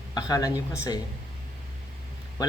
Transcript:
Akala nyo kasi, wala.